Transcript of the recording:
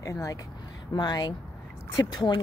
And like my tiptoeing.